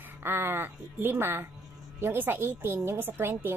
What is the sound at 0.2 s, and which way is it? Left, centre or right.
A woman's voice, right.